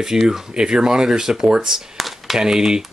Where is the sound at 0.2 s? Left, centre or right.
Centre.